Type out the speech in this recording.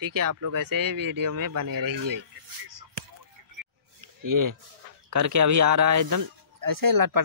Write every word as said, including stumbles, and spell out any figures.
ठीक है, आप लोग ऐसे ही वीडियो में बने रहिए। ये करके अभी आ रहा है एकदम ऐसे लटपट।